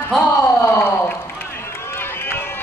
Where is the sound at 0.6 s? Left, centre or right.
Left.